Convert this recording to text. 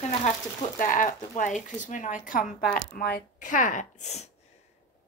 I'm going to have to put that out the way because when I come back, my cat